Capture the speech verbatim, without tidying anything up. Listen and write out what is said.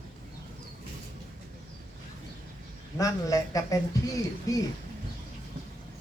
นั่นแหละจะเป็นที่ที่